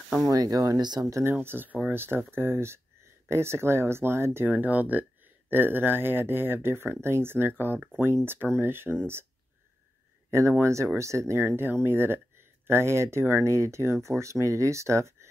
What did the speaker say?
I'm going to go into something else as far as stuff goes. Basically, I was lied to and told that I had to have different things, and they're called Queen's permissions. And the ones that were sitting there and telling me that I had to or needed to and forced me to do stuff.